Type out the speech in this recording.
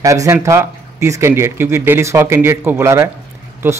Absent था 30 candidate, क्योंकि daily 100 candidate को बुला रहा है। तो।